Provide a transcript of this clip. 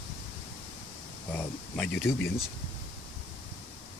My YouTubians.